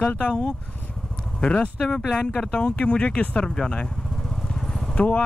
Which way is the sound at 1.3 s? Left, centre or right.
Left.